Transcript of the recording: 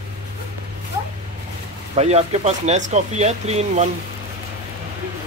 भाई आपके पास नेस कॉफ़ी है 3 in 1?